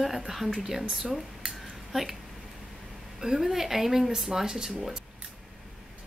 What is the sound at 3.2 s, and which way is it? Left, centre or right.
A woman's voice, centre.